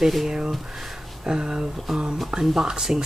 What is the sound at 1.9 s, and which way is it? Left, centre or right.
Speech, centre.